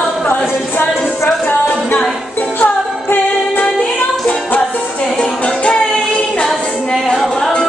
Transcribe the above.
Buzzard, sudden stroke of night. A pin, a needle, a sting, a pain, a snail, a